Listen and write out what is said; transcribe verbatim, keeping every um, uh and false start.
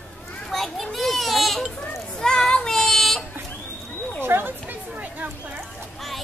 Charlotte's busy right now, Claire.